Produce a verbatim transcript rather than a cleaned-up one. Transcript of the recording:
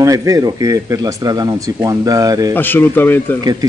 Non è vero che per la strada non si può andare? Assolutamente no. Che ti